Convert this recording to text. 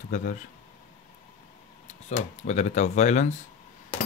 Together. So, with a bit of violence.